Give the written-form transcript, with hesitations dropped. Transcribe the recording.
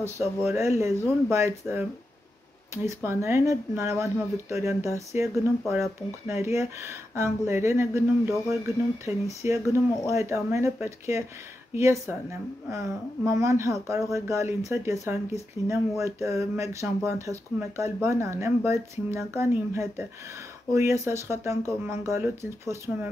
սովորել լեզուն, բայց իսպաներենը, մանավանդ հիմա Վիկտորիան դասի է գնում, պարապմունքների է, անգլերեն է գնում, լող է գնում, թենիսի է գնում ու այդ ամենը պետք է ես անեմ։ Մաման հա կարող է գալ ինձ հետ, ես հանգիստ լինեմ ու այդ մեկ ժամվա ընթացքում մեկ այլ բան անեմ, բայց հիմնական իմ հետ է։ Ու ես աշխատանքով ման գալուց ինձ փորձում եմ։